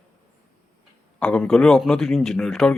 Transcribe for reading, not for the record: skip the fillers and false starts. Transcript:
আগামীকালের আপনাদের in general target.